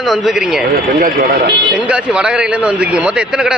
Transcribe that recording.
வந்துருக்கிறீங்க? தென்காசி வடகரை. தென்காசி வடகரையிலேருந்து வந்துருக்கீங்க. மொத்தம் எத்தனை கடை?